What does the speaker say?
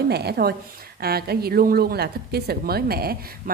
Mẻ thôi. Cái gì luôn luôn là thích cái sự mới mẻ mà.